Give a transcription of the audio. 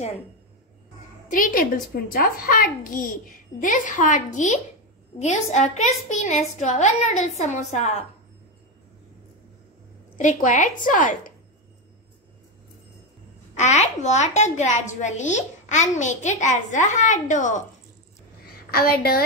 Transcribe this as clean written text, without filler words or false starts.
3 tablespoons of hot ghee. This hot ghee gives a crispiness to our noodle samosa. Required salt. Add water gradually and make it as a hard dough. Our dough